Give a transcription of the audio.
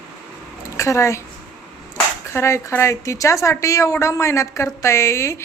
खरंय खरंय खरंय. तिच्यासाठी एवढं मेहनत करताय.